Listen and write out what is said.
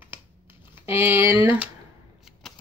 N.